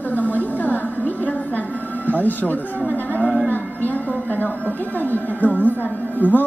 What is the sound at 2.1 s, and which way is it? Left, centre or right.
Speech, left.